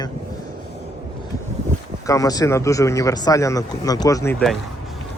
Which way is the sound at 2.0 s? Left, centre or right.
Centre.